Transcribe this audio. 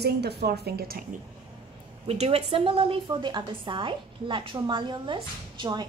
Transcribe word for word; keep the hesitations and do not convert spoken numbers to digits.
Using the four finger technique. We do it similarly for the other side. Lateral malleolus, joint.